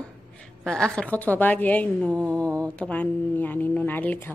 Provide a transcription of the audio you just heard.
فآخر خطوة باقية إنه طبعا يعني إنه نعلقها.